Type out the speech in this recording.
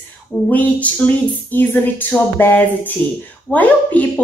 which leads easily to obesity. While people